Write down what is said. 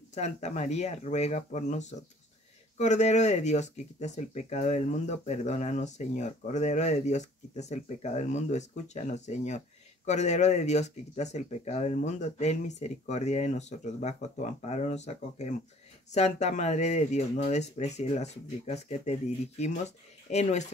Santa María, ruega por nosotros. Cordero de Dios, que quitas el pecado del mundo, perdónanos, Señor. Cordero de Dios, que quitas el pecado del mundo, escúchanos, Señor. Cordero de Dios, que quitas el pecado del mundo, ten misericordia de nosotros. Bajo tu amparo nos acogemos. Santa Madre de Dios, no desprecies las súplicas que te dirigimos en nuestra